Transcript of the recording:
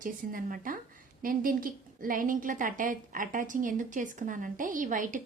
వచ్చేసింది అనమాట. నేను దీనికి lining cloth attaching ఎందుకు చేసుకున్నానంటే ఈ వైట్.